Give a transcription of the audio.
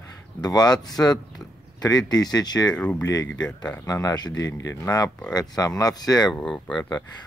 23 тысячи рублей где-то на наши деньги, на все это.